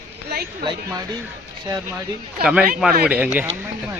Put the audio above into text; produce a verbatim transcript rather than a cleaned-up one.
Like like ಮಾಡಿ, share ಮಾಡಿ, comment ಮಾಡಿಬಿಡಿ ಹಂಗೆ. ಕಮೆಂಟ್ ಮಾಡಿ.